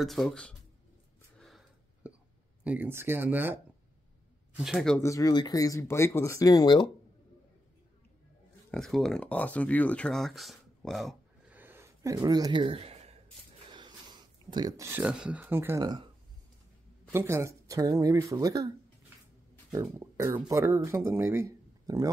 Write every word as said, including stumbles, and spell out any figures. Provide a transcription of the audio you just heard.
Folks. You can scan that and check out this really crazy bike with a steering wheel. That's cool, and an awesome view of the tracks. Wow. All right, what do we got here? It's like a chef, some kind of, some kind of turn maybe for liquor or, or butter or something maybe. Or milk.